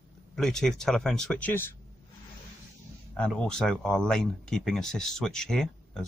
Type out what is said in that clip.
Bluetooth telephone switches, and also our lane keeping assist switch here as